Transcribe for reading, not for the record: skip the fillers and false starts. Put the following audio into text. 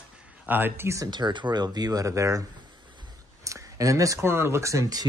Decent territorial view out of there. And then this corner looks into